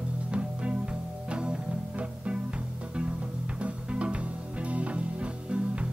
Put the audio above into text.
(no speech)